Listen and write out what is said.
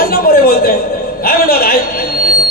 मोरे बोलतोय. काय म्हणतात ऐक.